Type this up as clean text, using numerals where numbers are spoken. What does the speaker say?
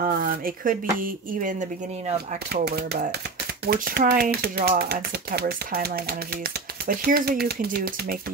It could be even the beginning of October, but we're trying to draw on September's timeline energies. But here's what you can do to make the